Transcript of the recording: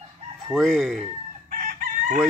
Fue.